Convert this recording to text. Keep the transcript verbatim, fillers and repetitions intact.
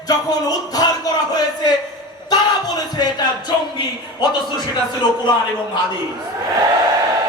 যখন উদ্ধার করা হয়েছে, তারা বলেছে এটা জঙ্গি, অথচ সেটা ছিল কোরআন এবং হাদিস।